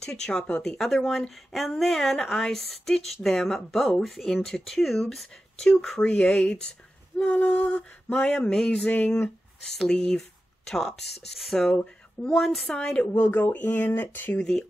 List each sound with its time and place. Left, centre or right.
0.0 s speech: centre
7.2 s a sound: left
8.4 s speech: centre
11.6 s speech: centre
12.4 s speech: centre
12.6 s speech: centre
13.2 s a sound: left
13.8 s speech: left